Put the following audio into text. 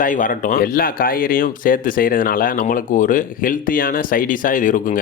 ஆகி வரட்டும். எல்லா காய்கறியும் சேர்த்து செய்கிறதுனால நம்மளுக்கு ஒரு ஹெல்த்தியான சைடிஷாக இது இருக்குங்க.